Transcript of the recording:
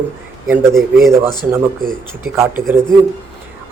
என்பதை வேத வசனம் நமக்கு சுட்டி காட்டுகிறது.